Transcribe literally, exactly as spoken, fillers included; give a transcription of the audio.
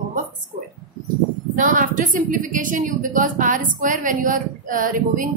Form of square. Now after simplification, you, because r square, when you are uh, removing